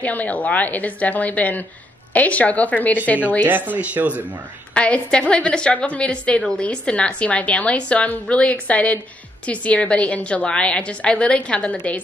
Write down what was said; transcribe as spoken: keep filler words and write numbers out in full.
Family a lot. It has definitely been a struggle for me, to say the least. Definitely shows it more. I, it's definitely been a struggle for me to say the least to not see my family. So I'm really excited to see everybody in July. I just, I literally count down the days.